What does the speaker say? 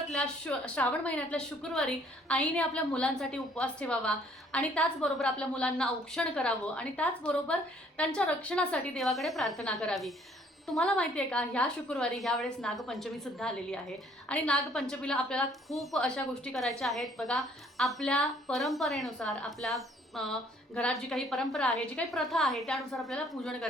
श्रावण महिन्यातल्या शुक्रवारी आईने आपल्या मुलांसाठी उपवास ठेवावा आणि त्याचबरोबर आपल्या मुलांना औक्षण करावं आणि त्याचबरोबर त्यांच्या रक्षणासाठी देवाकडे प्रार्थना करावी. तुम्हाला माहिती आहे का, ह्या शुक्रवारी ह्यावेळेस नागपंचमी सुद्धा आलेली आहे आणि नागपंचमीला आपल्याला खूप अशा गोष्टी करायच्या आहेत. बघा, आपल्या परंपरेनुसार, आपल्या घरात जी काही परंपरा आहे, जी काही प्रथा आहे, त्यानुसार आपल्याला पूजन करायचं.